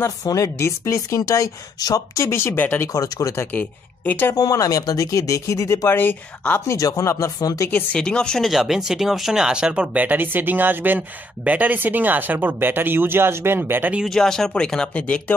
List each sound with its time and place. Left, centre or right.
0.0 s speech: left
1.8 s speech: left
2.1 s speech: left
2.9 s speech: left
3.5 s speech: left
4.4 s speech: left
5.9 s speech: left
6.7 s speech: left
7.3 s speech: left
7.9 s speech: centre
8.5 s speech: centre; by 13.9 s right
14.0 s speech: centre